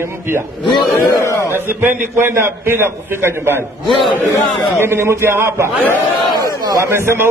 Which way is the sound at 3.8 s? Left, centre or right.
Centre.